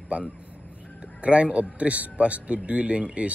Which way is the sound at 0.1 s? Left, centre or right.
Right.